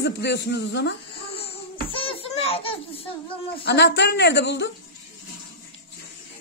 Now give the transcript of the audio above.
Zıplıyorsunuz o zaman? Sesime de zıplaması. Anahtarı nerede buldun?